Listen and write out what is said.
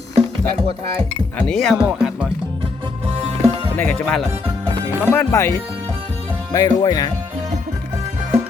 การหัวไทย អានេះអាមកអាត់មកនេះក៏ច្បាស់ឡើយនេះ13000 300ណា។